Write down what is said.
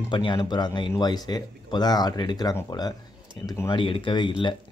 பண்ணி அனுப்புகிறாங்க இன்வாய்ஸு. இப்போ தான் ஆர்டர் எடுக்கிறாங்க போல், இதுக்கு முன்னாடி எடுக்கவே இல்லை.